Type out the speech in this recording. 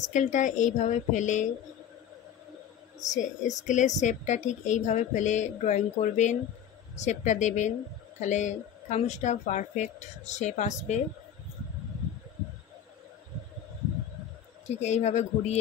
স্কেলটা এইভাবে ফেলে, স্কেলের শেপটা ঠিক এইভাবে ফেলে ড্রয়িং করবেন, শেপটা দেবেন, তাহলে কামিজটা পারফেক্ট শেপ আসবে। ঠিক এইভাবে ঘুরিয়ে।